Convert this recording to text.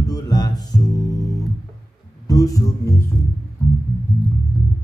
Do, la, so, do, so, mi, so.